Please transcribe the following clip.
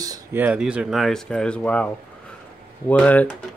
Yeah, these are nice, guys. Wow. What?